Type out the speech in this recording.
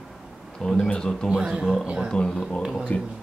Oh, that means also 2 months ago, about 2 months ago. Oh, okay.